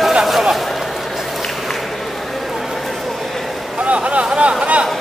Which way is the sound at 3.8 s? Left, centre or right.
Right.